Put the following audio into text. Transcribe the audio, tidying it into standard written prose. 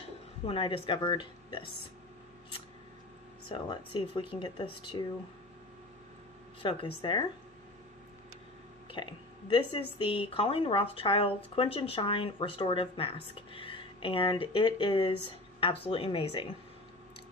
When I discovered this. So let's see if we can get this to focus there. Okay, this is the Colleen Rothschild Quench and Shine Restorative Mask, and it is absolutely amazing.